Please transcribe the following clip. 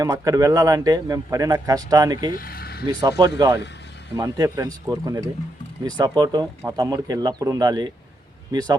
మేము అక్కడ వెళ్ళాలంటే మేము పడిన కష్టానికి మీ సపోర్ట్ కావాలి. మేము అంతే ఫ్రెండ్స్ కోరుకునేది. మీ సపోర్టు మా తమ్ముడికి ఎల్లప్పుడూ ఉండాలి. మీ.